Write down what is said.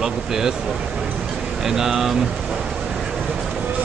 Local players. And.